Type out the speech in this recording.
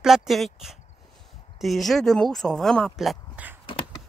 Plate, Eric. Tes jeux de mots sont vraiment plates.